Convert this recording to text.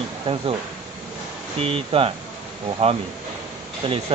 增速，第一段5毫米，这里设。